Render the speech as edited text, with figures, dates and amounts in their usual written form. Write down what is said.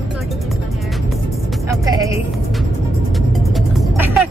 So I can fix my hair. Okay.